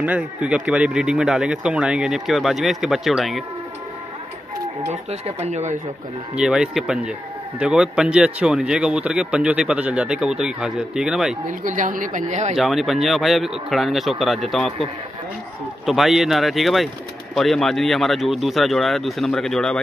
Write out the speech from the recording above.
क्योंकि अब की बार ब्रीडिंग में डालेंगे इसको, हम उड़ाएंगे नहीं, अब की बार बाजी में इसके बच्चे उड़ाएंगे। तो दोस्तों इसके पंजों का भी शौक कर लो। ये भाई इसके पंजे देखो भाई, पंजे अच्छे होने चाहिए कबूतर के, पंजों से ही पता चल जाता है कबूतर की खासियत, ठीक है ना भाई। बिल्कुल जामुनी पंजे है भाई, जामुनी पंजे है भाई। अभी खड़ाने का शौक करा देता हूँ आपको। तो भाई ये नारा है, ठीक है भाई। और ये मादिनी, ये हमारा जो दूसरा जोड़ा है, दूसरे नंबर का जोड़ा है भाई।